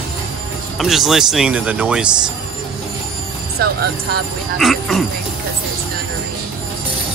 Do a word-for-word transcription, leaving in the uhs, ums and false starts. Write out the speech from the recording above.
I'm just listening to the noise. So up top we have to get something because there's none remaining.